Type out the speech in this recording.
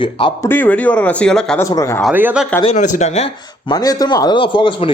அப்படி வெளியே வர ரசிகர்களாக கதை சொல்கிறாங்க. அதையே தான் கதையை நினச்சிட்டாங்க. மணிரத்னமும் அதை தான் ஃபோக்கஸ் பண்ணி.